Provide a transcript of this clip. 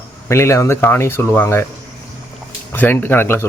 வெளியில் வந்து காணி சொல்லுவாங்க, சென்ட் கணக்கில்.